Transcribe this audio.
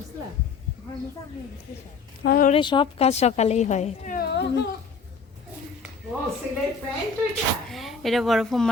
ওরে সব কাজ সকালেই হয়। এটা বড়।